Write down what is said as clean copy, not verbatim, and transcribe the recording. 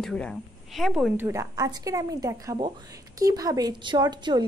হ্যাঁ বন্ধুরা, আজকের আমি দেখাবো কিভাবে চটজলদি।